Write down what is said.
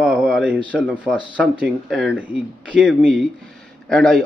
Alaihi Wasallam for something and he gave me, and I